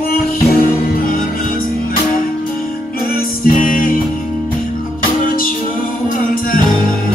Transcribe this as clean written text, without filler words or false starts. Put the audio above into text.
You was my mistake. I put you on top.